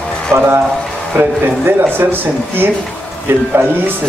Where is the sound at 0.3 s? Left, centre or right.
Right.